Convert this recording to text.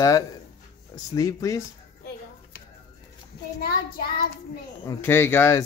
That sleeve, please. There you go. Okay, now Jasmine. Okay, guys.